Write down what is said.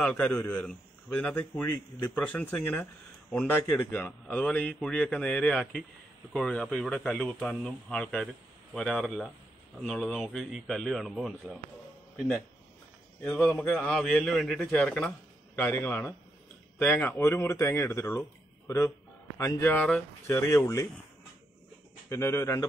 ആൾക്കാർ വരുമായിരുന്നു. അപ്പോൾ ഇതിനകത്ത് ഈ കുഴി ഡിപ്രഷൻസ് ഇങ്ങനെ ഉണ്ടാക്കിയെടുക്കുകയാണ്. അതുപോലെ ഈ കുഴിയൊക്കെ നേരെയാക്കി. അപ്പോൾ ഇവിടെ കല്ല് കുത്താനൊന്നും ആൾക്കാർ വരാറില്ല എന്നുള്ളത് നമുക്ക് ഈ കല്ല് കാണുമ്പോൾ മനസ്സിലാവും. പിന്നെ ഇതിപ്പോൾ നമുക്ക് ആ അവിയലിന് വേണ്ടിയിട്ട് ചേർക്കണ കാര്യങ്ങളാണ്. തേങ്ങ ഒരു മുറി തേങ്ങ എടുത്തിട്ടുള്ളൂ, ഒരു 5-6 ചെറിയ ഉള്ളി, പിന്നെ ഒരു 2